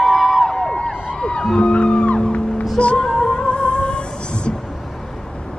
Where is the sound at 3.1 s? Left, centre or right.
Centre.